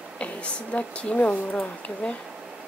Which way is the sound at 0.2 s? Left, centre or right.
Left.